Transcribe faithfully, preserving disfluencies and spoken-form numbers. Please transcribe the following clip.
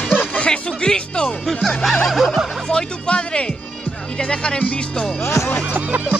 ¡Jesucristo! Soy tu padre y te dejan en visto.